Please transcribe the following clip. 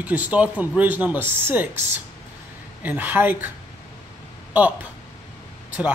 You can start from bridge number 6 and hike up to the